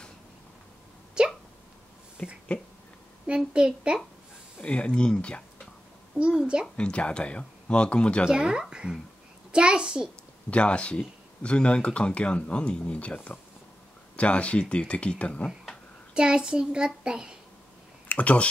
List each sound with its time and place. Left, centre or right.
1.2 s hiccup: centre
2.2 s speech: left
3.3 s a woman's voice: centre
4.6 s speech: left
6.8 s speech: left
8.3 s a child's voice: centre
10.5 s speech: left
16.2 s a child's voice: centre
18.0 s speech: left